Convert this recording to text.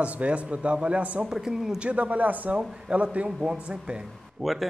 Às vésperas da avaliação, para que no dia da avaliação ela tenha um bom desempenho. Ou até